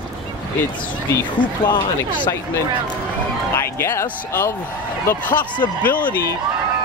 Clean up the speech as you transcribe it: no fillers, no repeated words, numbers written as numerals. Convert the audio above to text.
It's the hoopla and excitement, I guess, of the possibility.